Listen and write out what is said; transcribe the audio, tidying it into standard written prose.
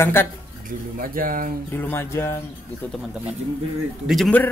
Berangkat di Lumajang. Di Lumajang gitu teman-teman. Di Jember itu. Di Jember.